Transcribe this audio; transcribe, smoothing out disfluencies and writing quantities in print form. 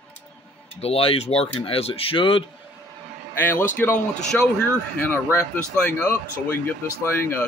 Delay's working as it should. And let's get on with the show here and wrap this thing up so we can get this thing